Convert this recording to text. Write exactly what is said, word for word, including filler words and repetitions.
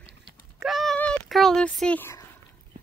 Good girl, Lucy.